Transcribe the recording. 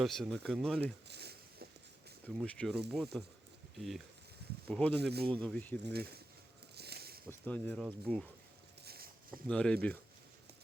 На каналі, тому що робота і погоди не було на вихідних. Останній раз був на рибі.